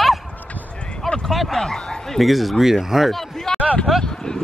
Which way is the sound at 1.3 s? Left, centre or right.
Centre.